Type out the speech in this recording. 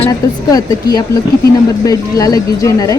दुकानातच कळतं की आपलं किती नंबर बेडला लगेज येणार आहे.